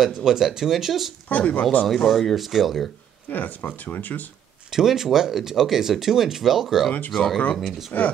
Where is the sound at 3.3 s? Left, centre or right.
Left.